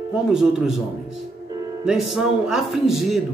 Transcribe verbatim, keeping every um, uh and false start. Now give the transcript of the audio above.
como os outros homens, nem são afligidos.